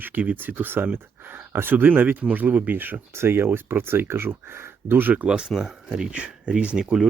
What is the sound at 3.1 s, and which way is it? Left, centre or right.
Speech, right.